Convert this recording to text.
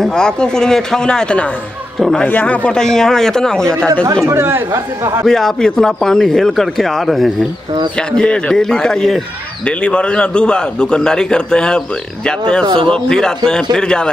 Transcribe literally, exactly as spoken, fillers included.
आकूपुर में ठौना इतना है, यहाँ पर तो यहाँ इतना हो जाता है। देखिए अभी आप इतना पानी हेल करके आ रहे हैं, क्या ये डेली का ये डेली भर में दो बार दुकानदारी करते हैं, जाते हैं सुबह, फिर आते हैं, फिर जा रहे हैं।